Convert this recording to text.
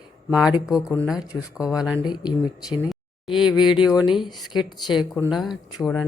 మాడిపోకుండా చూసుకోవాలండి ఈ మిర్చిని. ఈ వీడియోని స్కిప్ చేయకుండా చూడండి.